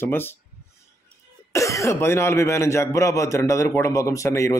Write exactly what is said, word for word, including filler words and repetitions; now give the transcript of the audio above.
SMS. பதினாலு by பதினஞ்சு, அக்பராபாத் ரெண்டாவது, கோடம்பாக்கம், சென்னை இருபத்தி.